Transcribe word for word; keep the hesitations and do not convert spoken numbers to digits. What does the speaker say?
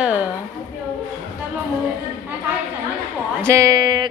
Dê.